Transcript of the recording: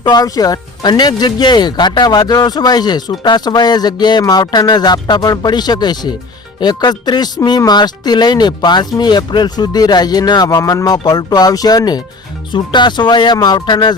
આવશે. અનેક જગ્યાએ ઘાટા વાદળો છવાય છે. છૂટાછવાયા જગ્યાએ માવઠાના ઝાપટા પણ પડી શકે છે. 31મી માર્ચથી લઈને 5મી એપ્રિલ સુધી રાજ્યના હવામાનમાં પલટો આવશે અને છૂટાછવાયા માવઠાના.